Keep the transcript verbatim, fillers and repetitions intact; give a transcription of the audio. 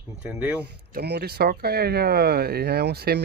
Entendeu? Então muriçoca é já, já é um semi.